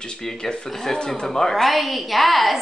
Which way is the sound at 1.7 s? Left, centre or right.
Centre.